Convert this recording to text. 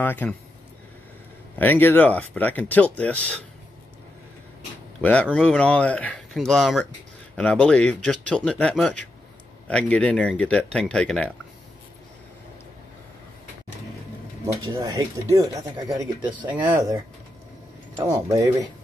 I didn't get it off, but I can tilt this without removing all that conglomerate. And I believe just tilting it that much, I can get in there and get that thing taken out. Much as I hate to do it, I think I got to get this thing out of there. Come on, baby.